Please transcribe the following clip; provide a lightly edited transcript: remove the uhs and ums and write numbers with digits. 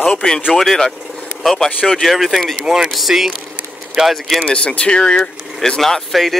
I hope you enjoyed it. I hope I showed you everything that you wanted to see. Guys, again, this interior is not faded.